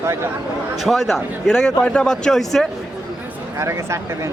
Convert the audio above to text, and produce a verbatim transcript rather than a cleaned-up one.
ছয় দাঁত। এর আগে কয়টা বাচ্চা হয়েছে? আর আগে চারটে।